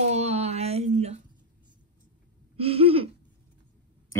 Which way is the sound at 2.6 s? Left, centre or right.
Right.